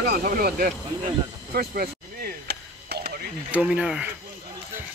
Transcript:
First prize. Dominar.